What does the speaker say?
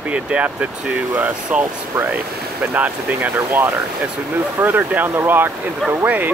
Be adapted to salt spray, but not to being underwater. As we move further down the rock into the wave,